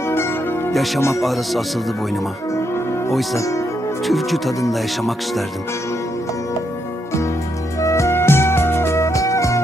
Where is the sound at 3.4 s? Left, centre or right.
Left.